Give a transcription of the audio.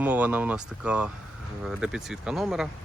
Мована у нас така, де підсвітка номера.